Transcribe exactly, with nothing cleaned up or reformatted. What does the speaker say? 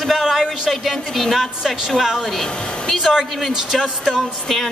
About Irish identity, not sexuality. These arguments just don't stand.